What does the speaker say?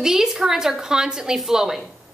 These currents are constantly flowing.